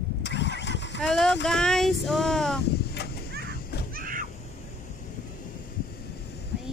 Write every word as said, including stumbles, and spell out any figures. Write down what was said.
Hello guys. Oh.